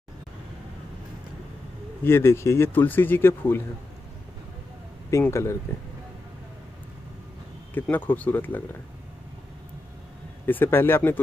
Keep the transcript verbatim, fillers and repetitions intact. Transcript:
ये देखिए, ये तुलसी जी के फूल हैं, पिंक कलर के, कितना खूबसूरत लग रहा है। इससे पहले आपने।